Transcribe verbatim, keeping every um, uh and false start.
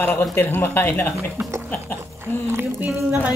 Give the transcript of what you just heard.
Para konti lang makain namin. Yung feeling na.